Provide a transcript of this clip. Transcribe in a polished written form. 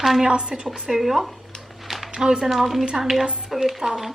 Makarnayı Asya çok seviyor. O yüzden aldım, bir tane de yaz spagetti aldım.